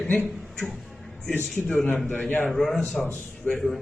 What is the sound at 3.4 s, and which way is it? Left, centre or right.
Speech, centre.